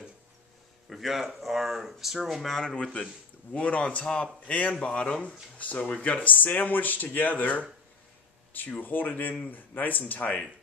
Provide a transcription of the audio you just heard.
We've got our steering wheel mounted with the wood on top and bottom, so we've got it sandwiched together to hold it in nice and tight.